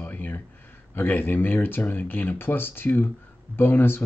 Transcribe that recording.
Here. Okay, they may return and gain a +2 bonus.